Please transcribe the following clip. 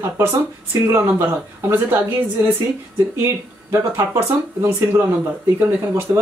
Third person singular number হয়। আমরা যেহেতু আগেই জেনেছি যে ইট এটা একটা থার্ড পারসন এবং সিঙ্গুলার নাম্বার, এই কারণে এখানে বসতে পারে।